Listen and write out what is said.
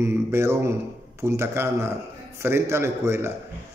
Verón, Punta Cana, frente a la escuela.